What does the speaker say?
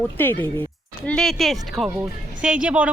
হতে দেবে। লেটেস্ট খবর, সেই যে বড়।